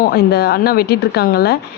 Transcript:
இந்த அண்ணா வெட்டிட்டு இருக்காங்கல்ல.